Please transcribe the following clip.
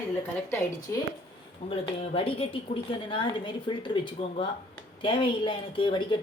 இதில் கலெக்ட் ஆகிடுச்சு. உங்களுக்கு வடிகட்டி குடிக்கணும்னா இதுமாரி ஃபில்ட்ரு வச்சுக்கோங்க. தேவையில்லை எனக்கு வடிகட்டி.